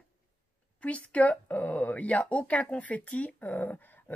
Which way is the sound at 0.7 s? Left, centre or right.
Left.